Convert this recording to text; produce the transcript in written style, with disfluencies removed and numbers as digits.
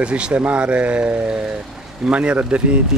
Sistemare in maniera definitiva.